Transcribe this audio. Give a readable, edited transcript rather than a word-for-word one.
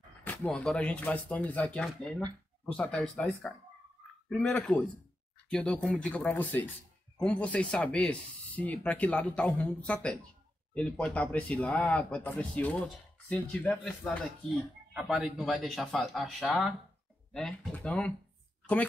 Bom, agora a gente vai sintonizar aqui a antena para o satélite da Sky. Primeira coisa que eu dou como dica para vocês: como vocês saber se para que lado está o rumo do satélite. Ele pode estar para esse lado, pode estar para esse outro. Se ele tiver para esse lado aqui, a parede não vai deixar achar, né? Então, como é